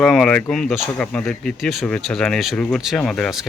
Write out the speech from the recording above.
আসসালামু আলাইকুম দর্শক, আপনাদের প্রীতি ও শুভেচ্ছা জানিয়ে শুরু করছি আমাদের আজকের।